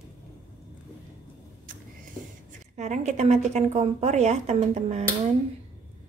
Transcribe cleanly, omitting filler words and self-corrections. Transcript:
Sekarang kita matikan kompor ya teman-teman.